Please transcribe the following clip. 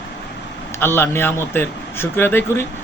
আল্লাহর নিয়ামতের শুকরিয়া আদায় করি।